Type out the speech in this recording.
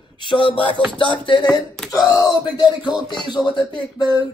Shawn Michaels ducked it in. Oh, Big Daddy Cool Diesel with a big boot.